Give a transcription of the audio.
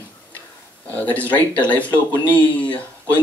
That is right. లైఫ్లో కొన్ని.